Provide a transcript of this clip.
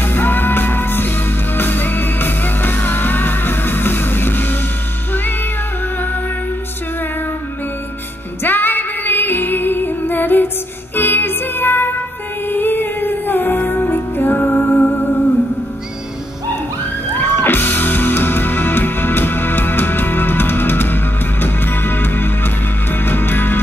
Personally, enough to you put your arms around me, and I believe that it's easier for you to let me go.